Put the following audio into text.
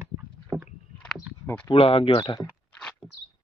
वो पूला आ गयो अठे।